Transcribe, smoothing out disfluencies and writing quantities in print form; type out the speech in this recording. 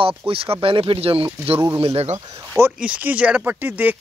आपको इसका बेनिफिट ज़रूर मिलेगा। और इसकी जड़ पट्टी देख।